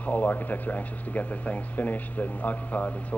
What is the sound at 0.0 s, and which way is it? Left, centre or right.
A man's voice, left.